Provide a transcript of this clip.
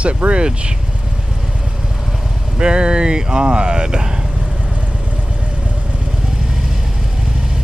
That bridge. Very odd.